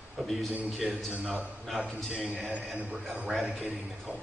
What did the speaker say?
Abusing kids and not continuing and eradicating the culture.